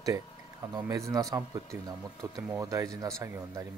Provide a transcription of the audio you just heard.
て目砂散布っていうのはもうとても大事な作業になります。